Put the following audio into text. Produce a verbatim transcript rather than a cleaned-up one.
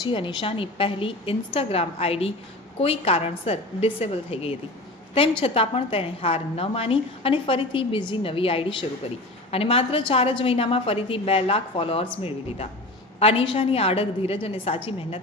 અનિશાની પહેલી Instagram ID કોઈ કારણસર ડિસેબલ થઈ ગઈ હતી. તેમ છતાં પણ તેણે હાર ન માની અને ફરીથી બીજી નવી આઈડી શરૂ કરી અને માત્ર ચાર જ મહિનામાં ફરીથી બે લાખ ફોલોઅર્સ મેળવી લીધા. અનિશાની અડગ ધીરજ અને સાચી મહેનત.